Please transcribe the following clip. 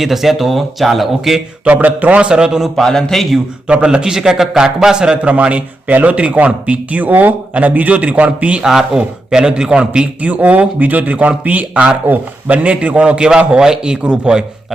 થશે તો ચાલે. ઓકે, તો આપણે ત્રણ શરતોનું પાલન થઈ ગયું. તો આપણે લખી શકાય કે કાકબા શરત પ્રમાણે પહેલો ત્રિકોણ PQO અને બીજો ત્રિકોણ PRO, પહેલો ત્રિકોણ PQO, બીજો ત્રિકોણ PRO, બંને ત્રિકોણો કેવા હોય? એકરૂપ હોય.